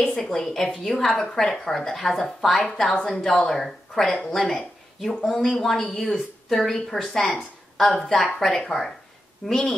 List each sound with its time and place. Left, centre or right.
0.1 s a woman's voice: centre